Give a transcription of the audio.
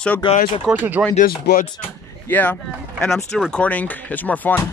So guys, of course we're enjoying this, but yeah, and I'm still recording. It's more fun.